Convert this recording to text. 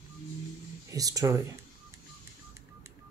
History.